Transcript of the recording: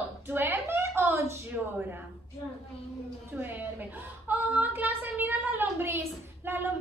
¿Duerme o llora? Duerme. Oh, clase, mira la lombriz. La lombriz.